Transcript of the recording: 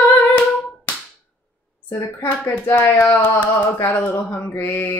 So the crocodile got a little hungry.